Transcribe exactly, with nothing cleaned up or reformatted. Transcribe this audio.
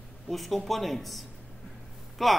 os componentes. Claro.